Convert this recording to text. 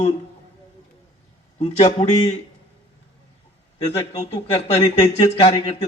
तुमच्या पुढे त्याचं कौतुक करताना त्यांचेच कार्यकर्ते.